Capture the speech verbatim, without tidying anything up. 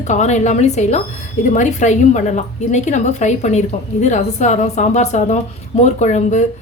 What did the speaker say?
காரம் இல்லாமலேயும் செய்யலாம், இது மாதிரி ஃப்ரையும் பண்ணலாம். இன்றைக்கி நம்ம ஃப்ரை பண்ணியிருக்கோம். இது ரச சாதம், சாம்பார் சாதம், மோர் குழம்பு.